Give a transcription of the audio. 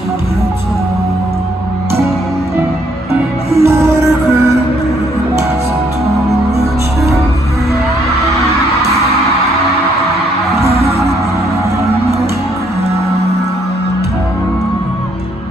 너를 괴롭히는 슬픔은 여전히.